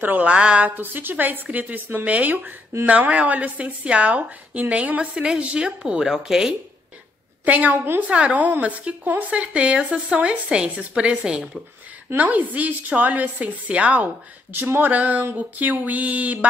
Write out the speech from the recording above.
Petrolato. Se tiver escrito isso no meio, não é óleo essencial e nem uma sinergia pura, ok? Tem alguns aromas que com certeza são essências. Por exemplo, não existe óleo essencial de morango, kiwi,